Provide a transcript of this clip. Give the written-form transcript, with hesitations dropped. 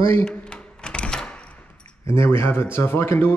And there we have it. So if I can do